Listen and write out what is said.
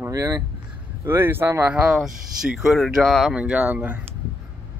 From the beginning. The lady's talking about how she quit her job and got into